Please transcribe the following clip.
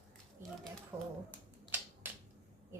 এই দেখো।